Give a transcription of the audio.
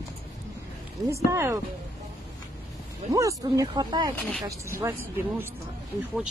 Не знаю, мужества мне хватает, мне кажется, желать себе мужества не хочется.